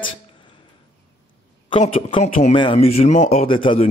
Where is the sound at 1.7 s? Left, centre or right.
Left.